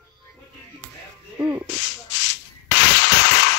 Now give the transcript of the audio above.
Ooh.